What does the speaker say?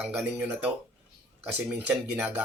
Tanggalin nyo na to. Kasi minsan ginagamit.